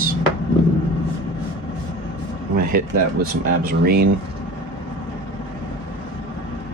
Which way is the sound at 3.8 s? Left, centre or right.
Right.